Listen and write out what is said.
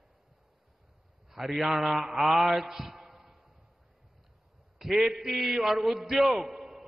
हरियाणा आज खेती और उद्योग।